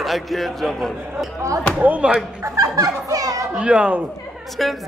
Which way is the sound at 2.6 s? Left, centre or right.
Right.